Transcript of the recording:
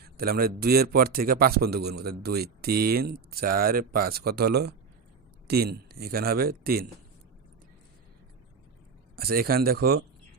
তাহলে আমরা 2-এর পর থেকে 5 পর্যন্ত গুনবো। তাহলে 2, 3, 4, 5, কত হলো? 3, এখানে হবে 3। আচ্ছা, এখানে দেখো।